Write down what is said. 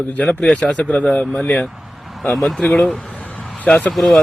ಜನಪ್ರಿಯ ಶಾಸಕರಾದ ಮಾನ್ಯ ಮಂತ್ರಿಗಳು, ಶಾಸಕರು.